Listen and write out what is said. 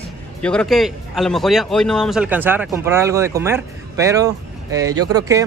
Yo creo que a lo mejor ya hoy no vamos a alcanzar a comprar algo de comer, pero yo creo que